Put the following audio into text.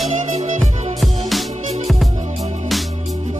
(no speech)